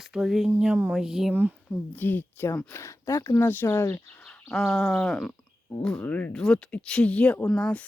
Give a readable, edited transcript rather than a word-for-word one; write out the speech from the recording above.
Благословіння моїм дітям. Так, на жаль, от чи є у нас